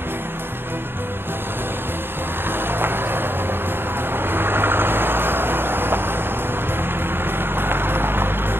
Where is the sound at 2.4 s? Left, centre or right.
Right.